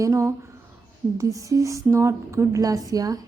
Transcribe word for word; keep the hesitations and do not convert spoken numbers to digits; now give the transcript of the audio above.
ಏನೋ. This is not good Lasya.